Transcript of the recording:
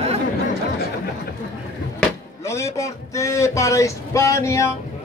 Lo deporté para Hispania.